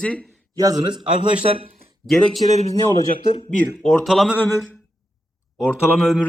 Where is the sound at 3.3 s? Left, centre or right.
Left.